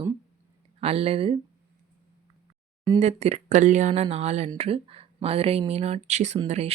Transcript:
அல்லது இந்த திருக்கல்யாண நாளன்று மதுரை மீனாட்சி.